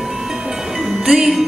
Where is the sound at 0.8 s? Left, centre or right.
Centre.